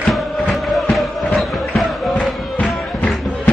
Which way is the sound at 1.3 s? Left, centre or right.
Centre.